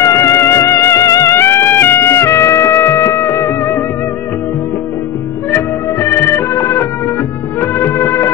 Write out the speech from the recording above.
(no speech)